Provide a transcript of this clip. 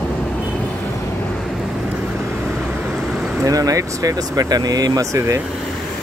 నేను night status పెట్టాను ఈ మసీదే.